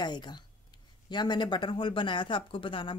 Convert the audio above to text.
आएगा। या मैंने बटन होल बनाया था, आपको बताना।